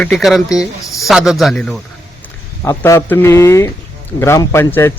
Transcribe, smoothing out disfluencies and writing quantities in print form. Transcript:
करण ते साधत झालेलं होतं. आता तुम्ही ग्रामपंचायत.